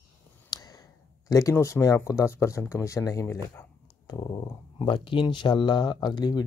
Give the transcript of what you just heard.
लेकिन उसमें आपको 10% कमीशन नहीं मिलेगा। तो बाकी इंशाल्लाह अगली।